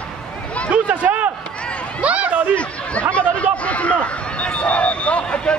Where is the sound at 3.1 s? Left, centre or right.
Left.